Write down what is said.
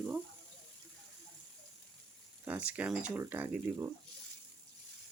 তো আজকে আমি ঝোলটা আগে দিব।